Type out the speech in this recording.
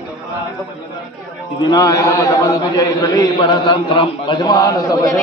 Vinayaka పదమంతు Jai పరతంత్రం భజమానస.